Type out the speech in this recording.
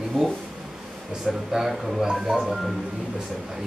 Ibu beserta keluarga Bapak Yudi beserta.